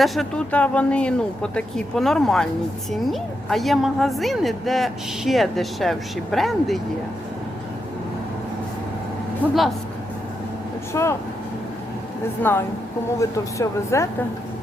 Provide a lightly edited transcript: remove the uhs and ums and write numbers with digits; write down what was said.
Те, що тут вони, ну, по такій, по нормальній ціні, а є магазини, де ще дешевші бренди є. Будь ласка, якщо не знаю, кому ви то все везете.